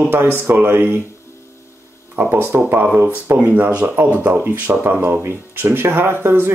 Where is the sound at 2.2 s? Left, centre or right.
Right.